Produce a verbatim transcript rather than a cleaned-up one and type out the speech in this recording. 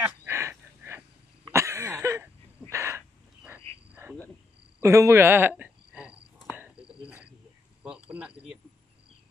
Berat ni. Berat. Oh, saya tak boleh nak pergi. Sebab penat jadi.